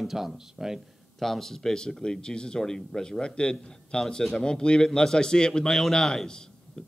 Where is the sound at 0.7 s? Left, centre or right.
Centre; by 4.0 s left.